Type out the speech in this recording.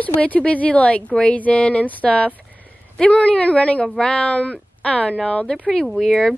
Just way too busy like grazing and stuff. They weren't even running around. I don't know. They're pretty weird.